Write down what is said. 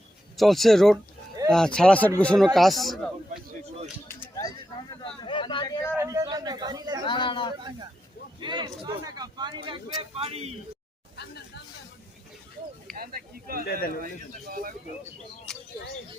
চলছে রোড ছালাসাট গোছানোর কাজ।